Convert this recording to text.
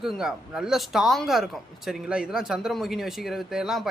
இருக்குங்க, நல்ல ஸ்ட்ராங்காக இருக்கும். சரிங்களா? இதெல்லாம் சந்திரமோகினி வசீகர வித்தையெல்லாம்.